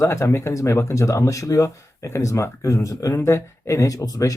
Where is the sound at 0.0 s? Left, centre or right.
Left.